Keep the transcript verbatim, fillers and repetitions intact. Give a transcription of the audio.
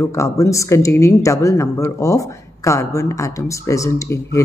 Carbons containing double number of carbon atoms present in.